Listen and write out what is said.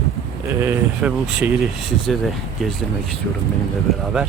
Ve bu şehri size de gezdirmek istiyorum benimle beraber.